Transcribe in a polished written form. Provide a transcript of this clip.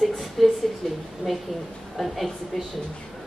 Explicitly making an exhibition.